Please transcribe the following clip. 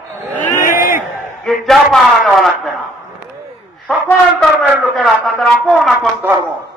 গির্জা পাহারা দেওয়া লাগবে না। সকল ধর্মের লোকেরা তাদের আপন আপন ধর্ম।